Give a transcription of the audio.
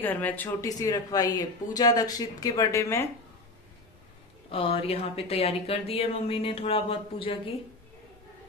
घर में छोटी सी रखवाई है पूजा दक्षित के बर्थडे में, और यहाँ पे तैयारी कर दी है मम्मी ने थोड़ा बहुत पूजा की।